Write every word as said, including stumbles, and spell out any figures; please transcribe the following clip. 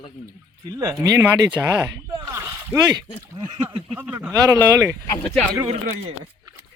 இல்ல. மீன் மாட்டிச்சா? உய், வேற லெவலு. மச்சான், அங்கே போட்டுறாங்க.